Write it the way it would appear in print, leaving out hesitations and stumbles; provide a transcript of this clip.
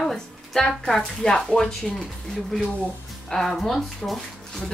Так как я очень люблю Монстру.